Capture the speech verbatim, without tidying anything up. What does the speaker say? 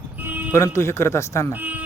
परंतु हे करत असताना.